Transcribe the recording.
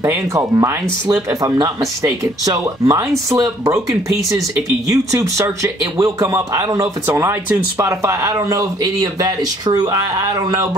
Band called Mindslip, if I'm not mistaken. So, Mindslip, Broken Pieces, if you YouTube search it, it will come up. I don't know if it's on iTunes, Spotify. I don't know if any of that is true. I don't know,